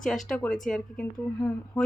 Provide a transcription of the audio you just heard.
চেষ্টা করেছি আর কি, কিন্তু।